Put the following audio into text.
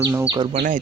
નવું ઘર બનાવે.